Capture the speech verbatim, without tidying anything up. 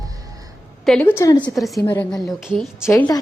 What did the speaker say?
తెలుగు చలనచిత్ర సీమ రంగంలోకి చైల్డ్.